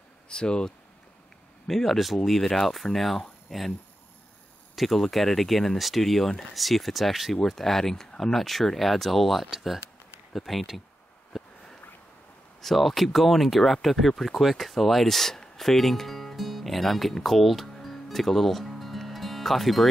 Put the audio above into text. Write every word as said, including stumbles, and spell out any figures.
So maybe I'll just leave it out for now and take a look at it again in the studio and see if it's actually worth adding. I'm not sure it adds a whole lot to the, the painting. So I'll keep going and get wrapped up here pretty quick. The light is fading and I'm getting cold. Take a little coffee break.